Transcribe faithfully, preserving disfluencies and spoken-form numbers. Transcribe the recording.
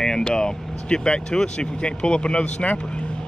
And uh, let's get back to it, see if we can't pull up another snapper.